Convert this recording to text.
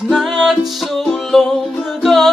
Not so long ago.